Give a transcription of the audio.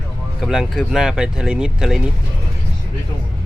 กำลังคืบหน้าไปทะเลนิดทะเลนิด